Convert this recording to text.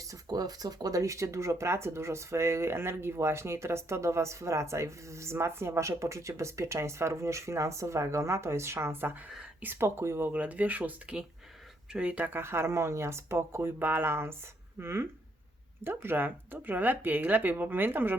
W co wkładaliście dużo pracy, dużo swojej energii właśnie i teraz to do Was wraca i wzmacnia Wasze poczucie bezpieczeństwa, również finansowego. Na to jest szansa. I spokój w ogóle, dwie szóstki, czyli taka harmonia, spokój, balans. Dobrze, dobrze, lepiej, lepiej, bo pamiętam, że